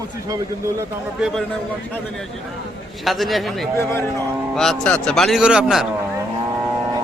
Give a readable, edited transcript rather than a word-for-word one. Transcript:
25 হবে, কিন্তু ওগুলো তো আমরা বেপারি না, ওগুলো সাথে নিয়ে আসি না। সাথে নিয়ে আসেননি? বেপারি নয়। ও আচ্ছা আচ্ছা, বাড়ির গরু আপনার?